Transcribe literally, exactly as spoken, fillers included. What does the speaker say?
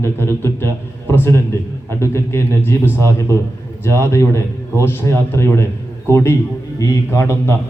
കരുത്തുറ്റ president advocate K Najeeb Sahib ജാഥയുടെ ഘോഷയാത്രയുടെ കൊടി ഈ കാണുന്ന.